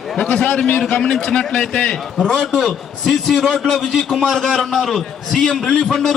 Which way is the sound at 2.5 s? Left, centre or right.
Centre.